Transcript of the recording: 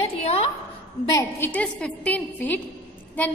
Your bed. It is 15 feet. Then